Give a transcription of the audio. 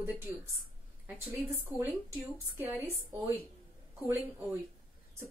The tubes. Actually, this cooling tubes carries oil, cooling oil. So